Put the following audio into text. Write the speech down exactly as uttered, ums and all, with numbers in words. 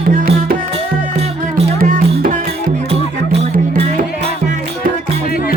ดอกเออมันจะรักไปไม่รู้จะโกรธไปไหนใจใจ